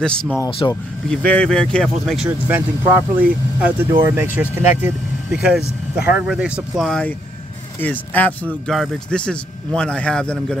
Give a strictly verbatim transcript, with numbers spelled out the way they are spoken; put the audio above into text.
This small. So be very, very careful to make sure it's venting properly out the door, make sure it's connected, because the hardware they supply is absolute garbage. This is one I have that I'm gonna